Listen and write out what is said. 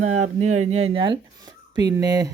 അറിഞ്ഞു കഴിഞ്ഞാൽ പിന്നെ.